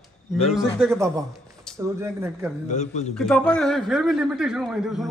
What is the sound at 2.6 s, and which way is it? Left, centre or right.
Speech, left.